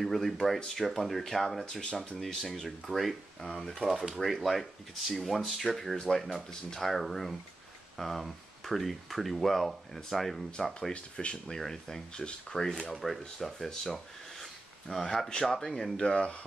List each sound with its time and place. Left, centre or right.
0.0 s speech: centre
1.7 s speech: left; by 10.4 s centre
10.9 s speech: left
11.4 s speech: centre
12.9 s speech: centre
16.0 s speech: left